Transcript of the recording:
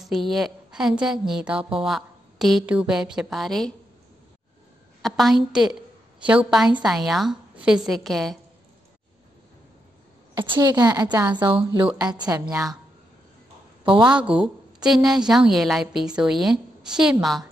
ရဲ့ဟန်ချက်ညီသောဘဝ Day 2ပဲဖြစ်ပါတယ်။အပိုင်း1ရုပ်ပိုင်းဆိုင်ရာ physical အခြေခံအကျဆုံးလိုအပ်ချက်များ။ဘဝကိုကျေနပ်ရောင့်ရဲလိုက်ပြီဆိုရင်ရှေ့မှာ